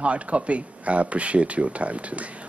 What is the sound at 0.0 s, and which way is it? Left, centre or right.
Speech, right.